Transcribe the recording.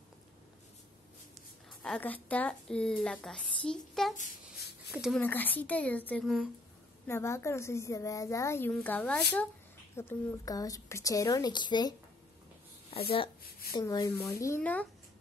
Acá está la casita. Acá tengo una casita, yo tengo una vaca, no sé si se ve allá, y un caballo. Acá tengo un caballo percherón XD. Allá tengo el molino.